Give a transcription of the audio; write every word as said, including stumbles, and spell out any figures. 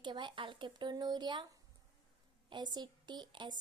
કહેવાય આલ્કેપ્ટોનુરિયા. એસિટી.